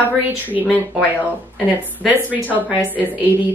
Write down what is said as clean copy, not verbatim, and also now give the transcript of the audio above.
Recovery Treatment Oil, and this retail price is $80.